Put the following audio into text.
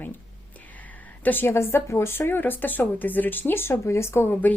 Тож я вас запрошую, розташовуйтесь зручніше, обов'язково беріть.